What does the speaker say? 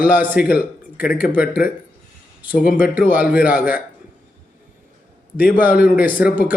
நல்லாசிகள் கிடைக்கப்பெற்று சுகம் பெற்று வாழ்வீராக. தீபாவளியினுடைய சிறப்புகள்.